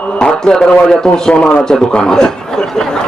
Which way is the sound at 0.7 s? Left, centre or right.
Centre.